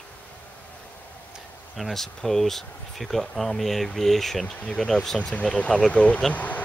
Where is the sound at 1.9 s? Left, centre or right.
Centre.